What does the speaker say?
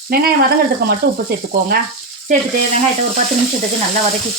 வெங்காயம் வதங்குறதுக்கு மட்டும் உப்பு சேர்த்துக்கோங்க. சேர்த்துட்டு வெங்காயத்தை ஒரு 10 நிமிஷத்துக்கு நல்லா வதக்கி.